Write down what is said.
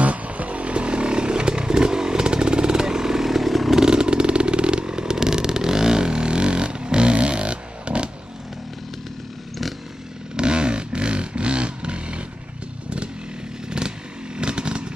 (no speech)